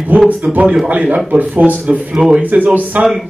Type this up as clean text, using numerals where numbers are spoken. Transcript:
Walks, the body of Ali al-Akbar falls to the floor. He says, "Oh son,